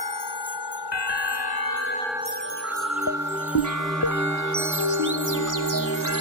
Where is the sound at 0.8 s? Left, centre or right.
Left.